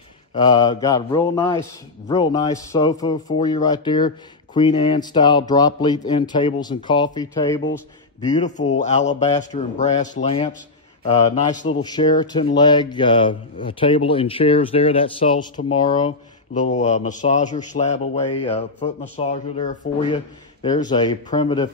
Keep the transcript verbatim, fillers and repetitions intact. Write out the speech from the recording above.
Uh, got a real nice, real nice sofa for you right there. Queen Anne style drop leaf end tables and coffee tables. Beautiful alabaster and brass lamps. Uh, nice little Sheraton leg, uh, table and chairs there. That sells tomorrow. Little uh, massager slab away, uh, foot massager there for you. There's a primitive